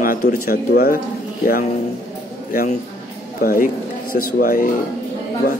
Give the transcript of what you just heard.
Mengatur jadwal yang baik sesuai.